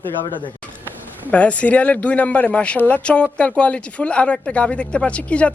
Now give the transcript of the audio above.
গাভিটা দেখেন। ভাইয়া সিরিয়ালের 2 নম্বরে মার্শাল্লাহ চমৎকার কোয়ালিটি ফুল আরও একটা গাভী দেখতে পাচ্ছি, কি জাতের?